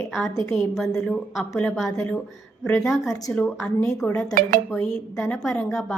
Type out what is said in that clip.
ఆర్థిక ఇబ్బందులు, అప్పుల బాధలు, వృధా ఖర్చులు అన్నీ కూడా తొలగిపోయి ధనపరంగా.